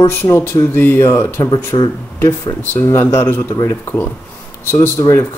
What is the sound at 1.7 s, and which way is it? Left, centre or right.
Speech, left.